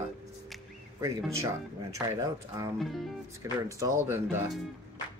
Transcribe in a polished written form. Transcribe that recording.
We're gonna give it a shot. We're gonna try it out. Let's get her installed and